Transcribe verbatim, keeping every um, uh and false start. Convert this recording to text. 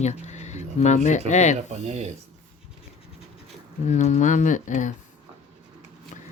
Mamy No, jeszcze trochę E. Drapania jest. No mamy E.